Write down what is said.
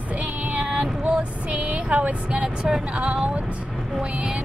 And we'll see how it's gonna turn out when